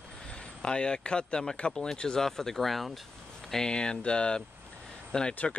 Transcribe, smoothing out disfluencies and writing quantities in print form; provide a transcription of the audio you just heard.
I cut them a couple inches off of the ground, and then I took